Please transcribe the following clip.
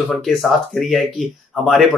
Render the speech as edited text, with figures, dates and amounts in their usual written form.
Fund के साथ करी है कि हमारे।